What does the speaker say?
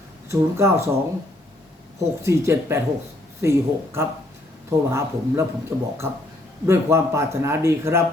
0926478646 ครับ โทรมาหาผมแล้วผมจะบอกครับ ด้วยความปรารถนาดีครับ